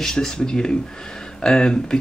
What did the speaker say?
This with you.